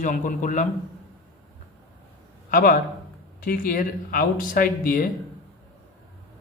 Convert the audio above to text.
অঙ্কন করলাম। আবার ঠিক এর আউটসাইড দিয়ে।